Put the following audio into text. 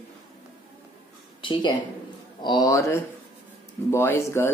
ठीक है, और बॉयज गर्ल्स।